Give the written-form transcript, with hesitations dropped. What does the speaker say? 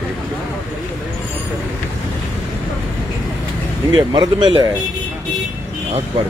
ಹಿಂಗೆ ಮರದ ಮೇಲೆ ಹಾಕ್ಬಾರ್ದು.